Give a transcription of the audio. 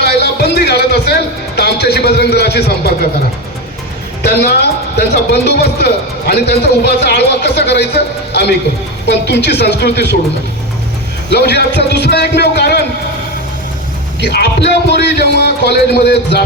बंदी घालत असेल तर आमच्याशी, बजरंग दलाशी संपर्क करा. त्यांना त्यांचा बंदोबस्त आणि त्यांचा उभाचा आळवा कसं करायचं आम्ही करू, पण तुमची संस्कृती सोडू नका. लव जिहादचं दुसरं एकमेव कारण की आपल्या पोरी जेव्हा कॉलेजमध्ये जातात.